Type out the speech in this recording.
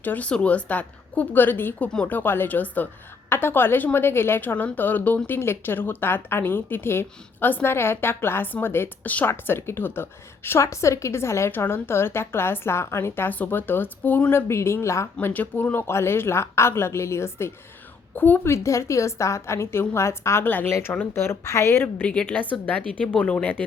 सुरू असतात. खूप गर्दी, खूप मोठं कॉलेज असतं. आता कॉलेजमध्ये गेल्याच्यानंतर 2-3 लेक्चर होतात आणि तिथे असणाऱ्या त्या क्लासमध्येच शॉर्ट सर्किट होतं. शॉर्ट सर्किट झाल्याच्यानंतर त्या क्लासला आणि त्यासोबतच पूर्ण बिल्डिंगला म्हणजे पूर्ण कॉलेजला आग लागलेली असते. खूप विद्यार्थी असतात आणि तेव्हाच आग लागल्याच्यानंतर फायर ब्रिगेडला सुद्धा तिथे बोलवण्यात येतं.